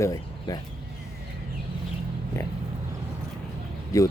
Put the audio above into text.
เลยนะ เนี่ยอยู่